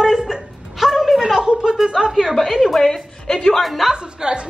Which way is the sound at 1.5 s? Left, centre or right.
Right.